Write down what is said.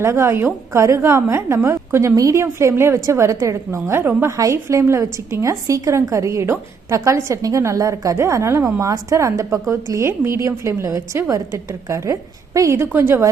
மிளகாயும் கருகாமல் நம்ம கொஞ்சம் மீடியம் ஃப்ளேம்லேயே வச்சு வறுத்து எடுக்கணுங்க. ரொம்ப ஹை ஃப்ளேமில் வச்சுக்கிட்டிங்கன்னா சீக்கிரம் கருகிடும், தக்காளி சட்னிக்கும் நல்லா இருக்காது. அதனால் நம்ம மாஸ்டர் அந்த பக்குவத்துலேயே மீடியம் ஃப்ளேமில் வச்சு வறுத்துட்டு இருக்காரு. இப்போ இது கொஞ்சம்